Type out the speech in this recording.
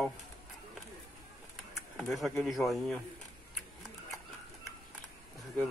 Deixa aquele joinha. Deixa aquele